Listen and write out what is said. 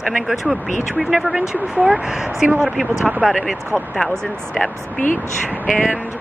And then go to a beach we've never been to before. I've seen a lot of people talk about it, and it's called Thousand Steps Beach, and